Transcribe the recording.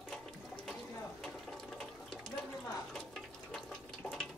Tiếp theo, nước niêm mạc.